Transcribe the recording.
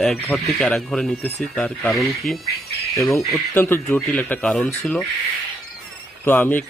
এক ঘর থেকে আর এক ঘরে নিতেছি, তার কারণ কি, এবং অত্যন্ত জটিল একটা কারণ ছিল। তো আমি।